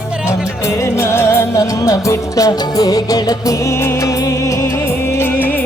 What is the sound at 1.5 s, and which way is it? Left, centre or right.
Music, left.